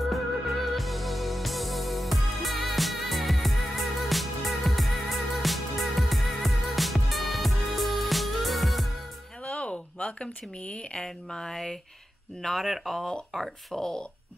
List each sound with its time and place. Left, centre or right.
0.0 s music: centre
9.4 s a sound: left
11.0 s speech: centre
13.7 s speech: centre